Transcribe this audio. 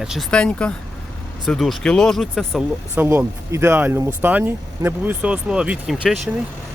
Чистенька, сидушки ложуться, салон в ідеальному стані, не боюсь цього слова, відхімчищений.